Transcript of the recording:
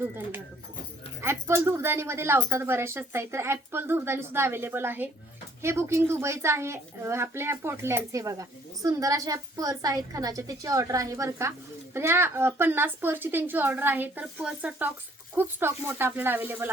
धूपदाणी दाखवतो. ॲपल धूपदाणीमध्ये लावतात बऱ्याचशाच ताई, तर ॲपल धूपदाणी सुद्धा अवेलेबल आहे. हे बुकिंग दुबईचं आहे. आपल्या ह्या पोटल्यांचे बघा, सुंदर अशा पर्स आहेत खणाच्या, त्याची ऑर्डर आहे बरं का. तर ह्या 50 पर्सची त्यांची ऑर्डर आहे. तर पर्सचा स्टॉक खूप स्टॉक मोठा आपल्याला अवेलेबल.